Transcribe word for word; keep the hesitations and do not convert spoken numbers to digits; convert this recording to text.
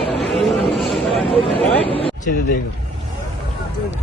अच्छे से देख।